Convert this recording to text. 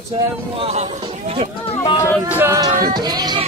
Mountain.